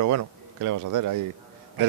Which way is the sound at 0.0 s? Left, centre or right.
Right.